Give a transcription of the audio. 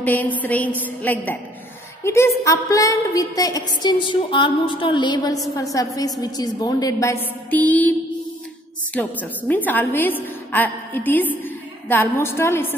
Mountains, range, like that. It is upland with the extensive almost all levels for surface which is bounded by steep slopes. Means always it is the almost all is a